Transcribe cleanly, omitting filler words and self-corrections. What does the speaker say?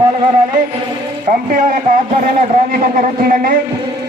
పాల్గొనాలి. కమిటీ వారి యొక్క ఆధ్వర్యంలో డ్రా తీయడం జరుగుతుందండి.